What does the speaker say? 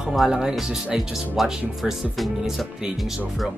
Ako nga lang ngayon is just I just watch yung first 15 minutes of trading. So from